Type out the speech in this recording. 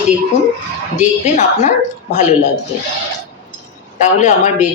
দেখুন, দেখবেন আপনার ভালো লাগবে। তাহলে আমার।